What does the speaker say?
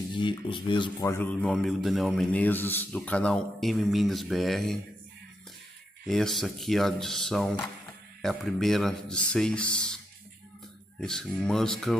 Consegui os mesmos com a ajuda do meu amigo Daniel Menezes, do canal M Minis BR. Essa aqui é a adição, é a primeira de 6. Esse Muscle.